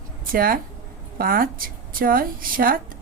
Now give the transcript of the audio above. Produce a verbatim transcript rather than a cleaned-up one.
চার, পাঁচ, ছয়, সাত।